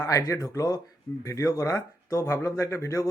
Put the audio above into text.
Idea ঢুকলো video করা, তো ভাবলাম যে একটা ভিডিও।